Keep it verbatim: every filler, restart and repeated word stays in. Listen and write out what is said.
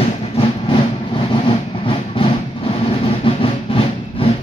(no speech)